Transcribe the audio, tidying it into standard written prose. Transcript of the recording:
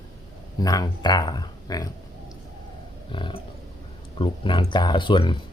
นางตานะ กรุนางตาส่วน